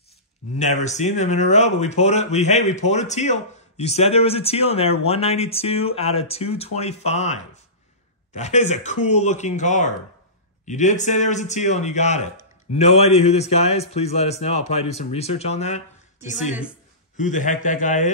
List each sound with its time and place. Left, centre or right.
0.6 s a man's voice: centre
17.2 s a man's voice: left